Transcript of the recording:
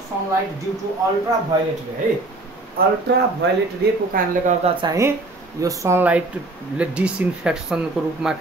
Sunlight due to ultraviolet ray है। अल्ट्राभायोलेट रेको कारणले गर्दा चाहिँ यो सनलाइटले डिसइन्फेक्सनको रूपमा।